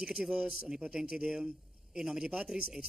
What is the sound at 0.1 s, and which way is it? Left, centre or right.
A man's voice, right.